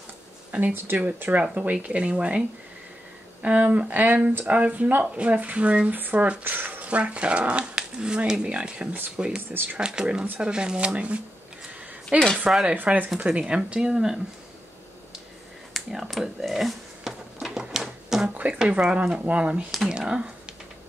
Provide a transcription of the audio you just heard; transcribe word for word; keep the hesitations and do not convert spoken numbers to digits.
I need to do it throughout the week anyway. Um, and I've not left room for a tracker. Maybe I can squeeze this tracker in on Saturday morning. Even Friday. Friday's completely empty, isn't it? Yeah, I'll put it there. And I'll quickly write on it while I'm here.